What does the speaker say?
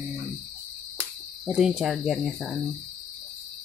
Ito yung charger niya sa ano.